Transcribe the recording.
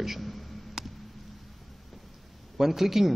When clicking